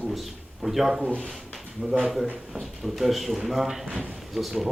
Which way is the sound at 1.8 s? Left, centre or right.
Right.